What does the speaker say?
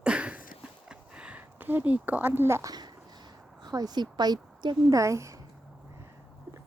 แค่นี้ก่อนแหละ ข้อยสิไปจั่งใด